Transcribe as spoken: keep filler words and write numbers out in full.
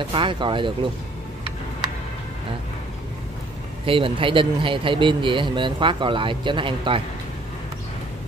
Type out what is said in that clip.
Khóa cái cò lại được luôn. Đó. Khi mình thay đinh hay thay pin gì thì mình nên khóa cò lại cho nó an toàn.